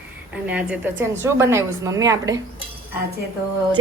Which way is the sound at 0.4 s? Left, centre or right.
Centre.